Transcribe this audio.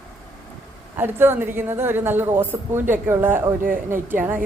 അടുത്ത് വന്നിരിക്കുന്നത് ഒരു നല്ല റോസപ്പൂവിന്റെ ഒക്കെ ഉള്ള ഒരു നൈറ്റിയാണ്.